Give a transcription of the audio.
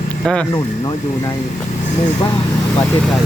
ถนนเนาะ อยู่ในหมู่บ้านประเทศไทย